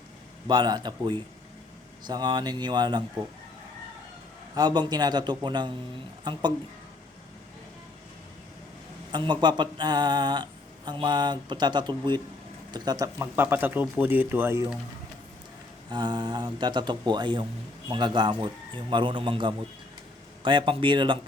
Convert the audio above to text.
Bala at apoy. Sa mga naniniwala lang po. Habang tinatato po ng ang magpapatato po dito ay yung magtatato po ay yung manggagamot, yung marunong manggamot. Kaya pambira lang.